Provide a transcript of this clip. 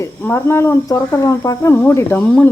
மறுநாள் வந்து திறக்கிறதான்னு பார்க்குறேன், மூடி டம்முன்னு.